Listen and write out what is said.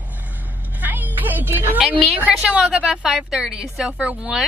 Hi. And me and Christian woke up at 5:30. So for one.